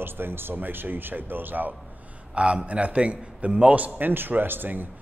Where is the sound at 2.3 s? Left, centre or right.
Right.